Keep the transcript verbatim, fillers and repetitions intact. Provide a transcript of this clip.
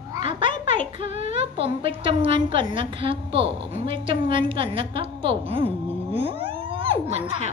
อ่ะ bye bye ครับผมไปทำงานก่อนนะครับผมไปทำงานก่อนนะครับผม เหมือนแถว